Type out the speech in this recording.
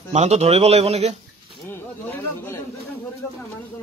মানুহটো ধৰিব লাগিব নেকি?